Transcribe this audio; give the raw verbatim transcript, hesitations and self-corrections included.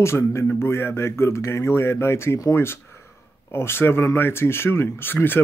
Didn't really have that good of a game. He only had nineteen points off seven of nineteen shooting. Excuse me, seven.